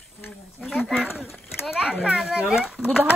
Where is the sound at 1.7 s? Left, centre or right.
Centre.